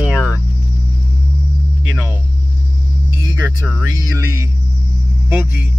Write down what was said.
More, you know, eager to really boogie.